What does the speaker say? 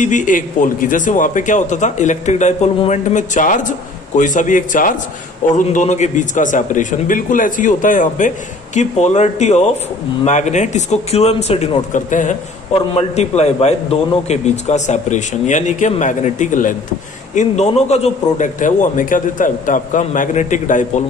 भी एक पोल की, जैसे वहां पे क्या होता था electric dipole moment में चार्ज, कोई सा भी एक चार्ज और उन दोनों के बीच का सेपरेशन, बिल्कुल ऐसे ही होता है यहाँ पे कि polarity of magnet, इसको QM से डिनोट करते हैं, और मल्टीप्लाई बाय दोनों के बीच का सेपरेशन यानी कि मैग्नेटिक लेंथ। इन दोनों का जो प्रोडक्ट है वो हमें क्या देता है आपका मैग्नेटिक डाइपोल।